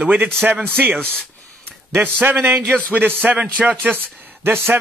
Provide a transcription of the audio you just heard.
With its seven seals, the seven angels with the seven churches, the seven.